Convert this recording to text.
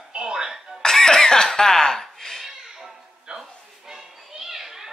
All that. No?